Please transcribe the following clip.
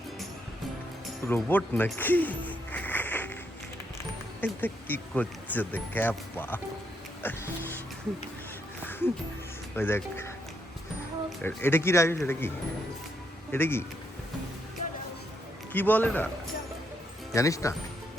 Robot নাকি? এটা কি করছে দেখ, ক্যাপা। ওই দেখ, এটা কি রাজেশ? এটা কি? এটা কি? কি বলে না জানিস না?